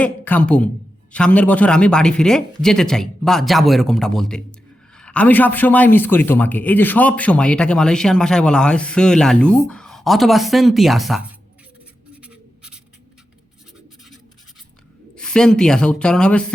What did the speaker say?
কাম্পুং, সামনের বছর আমি বাড়ি ফিরে যেতে চাই বা যাবো এরকমটা বলতে। আমি সব সময় মিস করি তোমাকে। এই যে সব সময়, এটাকে মালয়েশিয়ান ভাষায় বলা হয় সেলালু অথবা সেন্তিয়াসা। সেন্তিয়াসা উচ্চারণ হবে।